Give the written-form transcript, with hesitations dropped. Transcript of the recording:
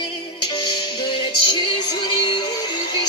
But I just want you to be.